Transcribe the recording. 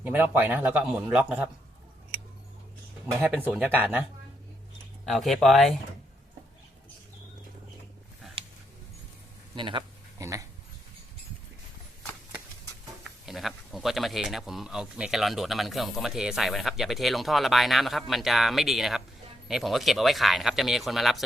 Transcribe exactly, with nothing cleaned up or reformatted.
ยังไม่ต้องปล่อยนะแล้วก็หมุนล็อกนะครับ ไม่ให้เป็นสูญญากาศนะ โอเคปล่อย นี่นะครับเห็นไหม เห็นไหมครับผมก็จะมาเทนะผมเอาเมกะลอนดูดน้ำมันเครื่องผมก็มาเทใส่ไว้นะครับอย่าไปเทลงท่อระบายน้ำนะครับมันจะไม่ดีนะครับนี่ผมก็เก็บเอาไว้ขายนะครับจะมีคนมารับ